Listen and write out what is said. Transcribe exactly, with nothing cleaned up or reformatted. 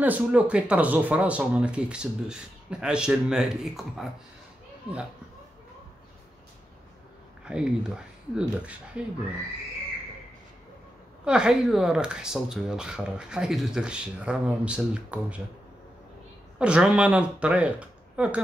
الناس ولاو كيطرزوا في راسهم، أنا كيكتب عاش الملك مع لا، حيدوا حيدوا داكشي، حيدوا حيدوا، راك حصلتوا يا الخرا، حيدوا داكشي راه ما مسلككمش، رجعوا معنا للطريق.